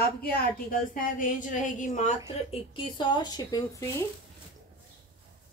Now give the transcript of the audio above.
आपके आर्टिकल्स हैं, रेंज रहेगी मात्र 2100, शिपिंग फ्री।